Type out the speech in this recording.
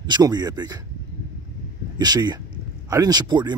It's going to be epic. You see, I didn't support the